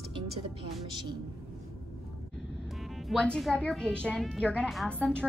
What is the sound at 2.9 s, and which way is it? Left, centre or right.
A woman's voice, centre.